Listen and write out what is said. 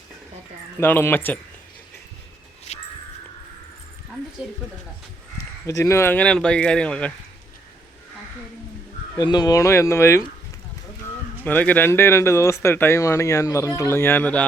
ഇതാണ് ഉമ്മച്ചൻ. അപ്പോൾ ചിന്നു, അങ്ങനെയാണ് ബാക്കി കാര്യങ്ങളൊക്കെ. എന്ന് പോണു, എന്ന് വരും. നിനക്ക് രണ്ടേ രണ്ട് ദിവസത്തെ ടൈമാണ് ഞാൻ പറഞ്ഞിട്ടുള്ളത്. ഞാനൊരു.